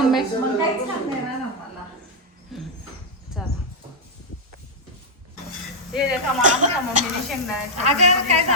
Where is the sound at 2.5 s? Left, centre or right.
Centre.